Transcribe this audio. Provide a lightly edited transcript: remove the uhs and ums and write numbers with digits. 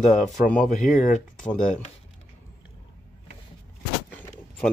From over here, from the